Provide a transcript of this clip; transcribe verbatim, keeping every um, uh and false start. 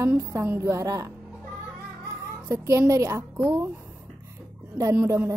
Sang Juara. Sekian dari aku, dan mudah-mudahan.